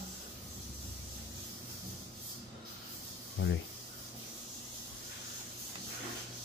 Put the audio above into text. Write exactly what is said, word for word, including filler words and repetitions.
Olha aí.